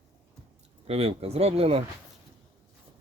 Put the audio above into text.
Прививка зроблена.